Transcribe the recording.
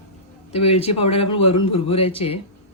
तर वेलची पावडर आपण वरून भुरभुरायची आहे.